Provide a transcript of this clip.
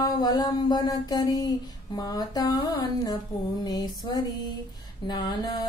అవలంబనకరి మాతా అన్నపూర్ణేశ్వరి. నానా.